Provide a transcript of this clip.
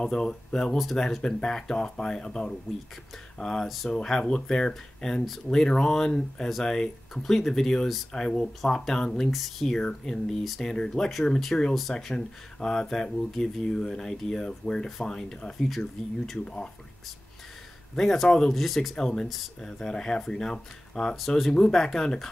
Although most of that has been backed off by about a week. So have a look there. And later on, as I complete the videos, I will plop down links here in the standard lecture materials section that will give you an idea of where to find future YouTube offerings. I think that's all the logistics elements that I have for you now. So as we move back on to